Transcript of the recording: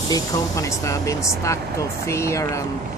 Big companies that have been stuck of fear and